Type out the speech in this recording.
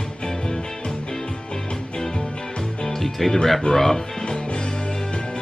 So you take the wrapper off.